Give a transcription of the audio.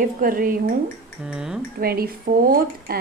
कर रही हूँ 24th.